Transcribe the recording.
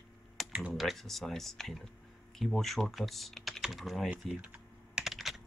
Another exercise in keyboard shortcuts, variety.